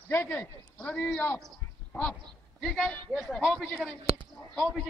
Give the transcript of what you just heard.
देखें, ready, आप ठीक है? पाँव पीछे करें, पाँव पीछे।